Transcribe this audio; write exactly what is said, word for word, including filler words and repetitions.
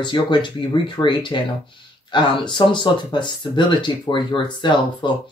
You're going to be recreating um, some sort of a stability for yourself.